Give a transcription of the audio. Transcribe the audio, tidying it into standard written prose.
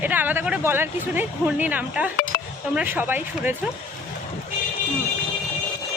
এটা আলাদা করে বলার কিছু নেই, ঘূর্ণি নামটা তোমরা সবাই শুনেছো।